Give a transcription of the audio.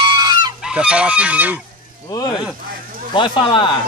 Quer falar comigo? Oi, pode falar.